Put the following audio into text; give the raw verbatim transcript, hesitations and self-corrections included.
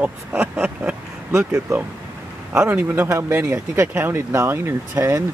Look at them. I don't even know how many. I think I counted nine or ten.